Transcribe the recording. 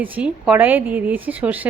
কড়াইয়ে দিয়ে দিয়েছি সর্ষে।